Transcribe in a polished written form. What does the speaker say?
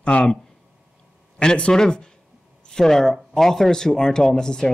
And it's sort of, for our authors who aren't all necessarily